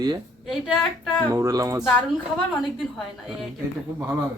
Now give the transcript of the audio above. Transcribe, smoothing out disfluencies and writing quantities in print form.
দিয়ে এইটা একটা মৌরলা মাছ। দারুণ খাবার, অনেকদিন হয় না এই আইটেমটা। এটা খুব ভালো হবে।